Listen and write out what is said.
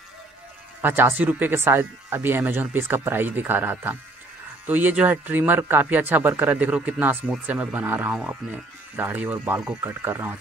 85 रुपये के शायद अभी अमेजोन पे इसका प्राइस दिखा रहा था। तो ये जो है ट्रिमर काफ़ी अच्छा वर्क कर रहा है। देख रहे हो कितना स्मूथ से मैं बना रहा हूँ, अपने दाढ़ी और बाल को कट कर रहा हूँ।